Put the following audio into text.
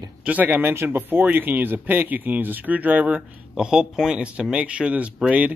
Just like I mentioned before, you can use a pick, you can use a screwdriver. The whole point is to make sure this braid